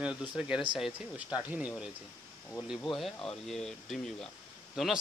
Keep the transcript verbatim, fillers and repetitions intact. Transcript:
दूसरे गैरेज से आई थी, वो स्टार्ट ही नहीं हो रही थी। वो लिवो है और ये ड्रीम युगा, दोनों।